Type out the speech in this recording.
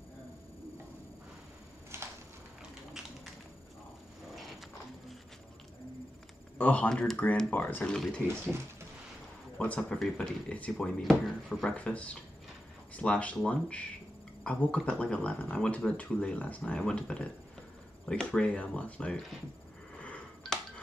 100 grand bars are really tasty. What's up, everybody? It's your boy Meme here for breakfast slash lunch. I woke up at like 11. I went to bed too late last night. I went to bed at like 3 a.m. last night.